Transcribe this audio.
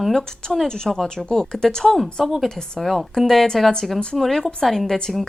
강력 추천해 주셔가지고 그때 처음 써보게 됐어요. 근데 제가 지금 27살인데 지금.